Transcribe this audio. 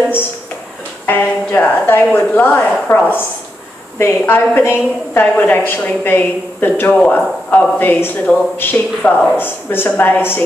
And they would lie across the opening. They would actually be the door of these little sheepfolds. It was amazing.